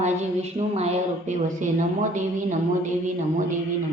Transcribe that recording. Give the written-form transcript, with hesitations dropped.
माझी विष्णू माया रूपे वसे. नमो देवी नमो देवी नमो देवी नमो.